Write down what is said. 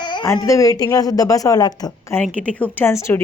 आणि तिथं वेटिंगला सुद्धा बसावं लागतं, कारण की ते खूप छान स्टुडिओ.